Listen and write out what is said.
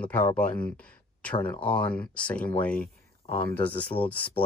The power button, turn it on, same way. Does this little display.